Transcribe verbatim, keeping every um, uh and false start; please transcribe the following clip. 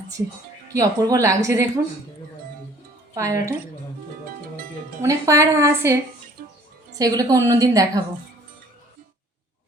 কি অপূর্ব লাগছে দেখুন পায়রাটা। অনেক পায়রা আছে, সেগুলোকে অন্যদিন দেখাবো।